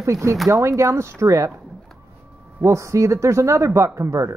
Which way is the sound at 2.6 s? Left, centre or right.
Right.